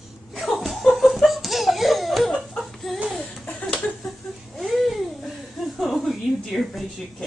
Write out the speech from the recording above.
Oh, you dear patient.